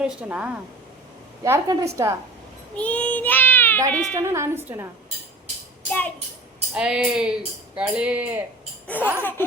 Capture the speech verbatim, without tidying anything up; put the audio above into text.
ಇಷ್ಟನಾ? ಯಾರು ಕಂಡ್ರೆ ಇಷ್ಟ? ಡ್ಯಾಡಿ ಇಷ್ಟನಾ, ನಾನು ಇಷ್ಟನಾ? ಏಯ್ ಕಳಿ.